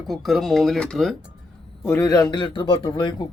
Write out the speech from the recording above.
Cooker 3 litre, ഒരു 2 litre butterfly.